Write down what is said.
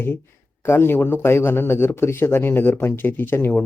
आहे. काल निवडणूक आयोगानं नगरपरिषद आणि नगरपंचायतीच्या निवडणूक.